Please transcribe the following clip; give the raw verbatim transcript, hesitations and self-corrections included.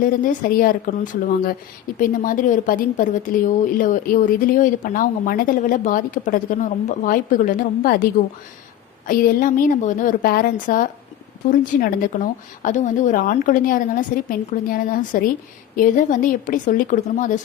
இருந்தே சரியாக இருக்கணும்னு சொல்லுவாங்க. இப்போ இந்த மாதிரி ஒரு பதின் பருவத்திலேயோ இல்லை ஒரு இதுலேயோ இது பண்ணால் அவங்க மனதளவில் பாதிக்கப்படுறதுக்கான ரொம்ப வாய்ப்புகள் வந்து ரொம்ப அதிகம். இது எல்லாமே நம்ம வந்து ஒரு பேரண்ட்ஸாக புரிஞ்சு நடந்துக்கணும். அதுவும் வந்து ஒரு ஆண் குழந்தையாக இருந்தாலும் சரி, பெண் குழந்தையாக இருந்தாலும் சரி, எதை வந்து எப்படி சொல்லிக் கொடுக்கணுமோ அதை.